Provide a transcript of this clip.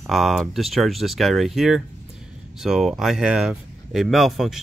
Discharge this guy right here. So I have a malfunctioning.